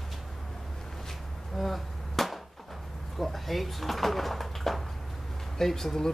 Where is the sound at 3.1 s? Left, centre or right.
Centre.